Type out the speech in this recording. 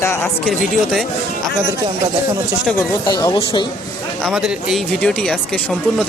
আজকের ভিডিওতে আপনাদেরকে আমরা দেখানোর চেষ্টা করব। তাই অবশ্যই আমাদের এই ভিডিওটি আজকে সম্পূর্ণ।